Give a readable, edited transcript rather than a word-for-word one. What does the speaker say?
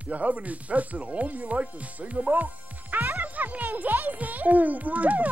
You have any pets at home you like to sing about? I have a pup named Daisy. Oh, great.